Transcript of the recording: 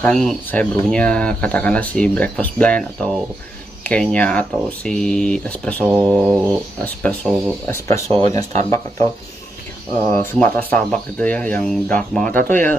Kan saya brewnya katakanlah si breakfast blend atau Kenya atau si espressonya Starbucks atau Sumatera Starbucks gitu ya, yang dark banget, atau ya.